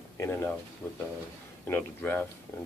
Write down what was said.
In and out with the draft and.